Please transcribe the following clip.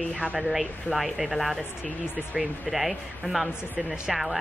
We have a late flight. They've allowed us to use this room for the day. My mum's just in the shower.